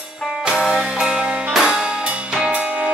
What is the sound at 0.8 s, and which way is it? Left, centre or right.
Music, centre.